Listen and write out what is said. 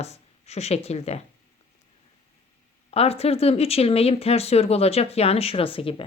Şu şekilde. Artırdığım 3 ilmeğim ters örgü olacak, yani şurası gibi.